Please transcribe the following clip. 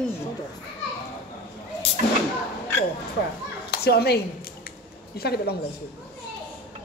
Hold on. Oh, crap. See what I mean? You take a bit longer though.